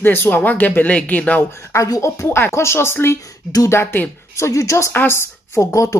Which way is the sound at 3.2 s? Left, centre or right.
Left.